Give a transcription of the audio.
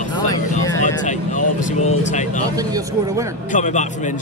Fair enough. I'd take that. Obviously, we'll all take that. I think you'll score the winner. Coming back from injury.